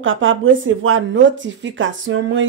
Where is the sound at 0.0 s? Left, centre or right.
Right.